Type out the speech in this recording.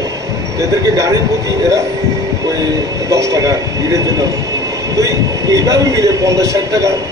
এদেরকে গাড়ির প্রতি এরা ওই 10 টাকা ভিড়ের জন্য। তো এইভাবে মিলে 50-60 টাকা।